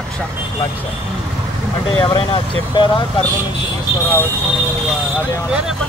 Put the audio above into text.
1 లక్ష. అంటే ఎవరైనా చెప్పారా కర్నూలు నుంచి తీసుకురావచ్చు? అదే. వేరే.